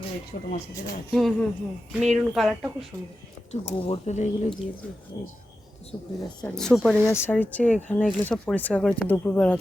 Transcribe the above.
ছোট মাছেদের আছে। হুম হুম হুম মেরুন কালারটা খুব সুন্দর। একটু গোবর পেলে এগুলো দিয়ে দিই। সুপারি গাছ ছাড়িয়ে। সুপারি গাছ সারিচ্ছে এখানে, এগুলো সব পরিষ্কার করেছে দুপুরবেলা।